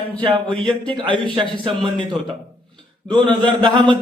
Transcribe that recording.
त्यांच्या वैयक्तिक आयुष्याशी संबंधित होता. 2010 मध्ये.